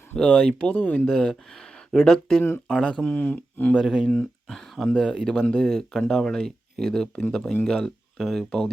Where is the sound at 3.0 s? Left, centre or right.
Left.